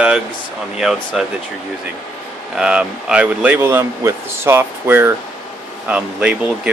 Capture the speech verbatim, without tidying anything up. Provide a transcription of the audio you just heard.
Jugs on the outside that you're using. Um, I would label them with the software um, label.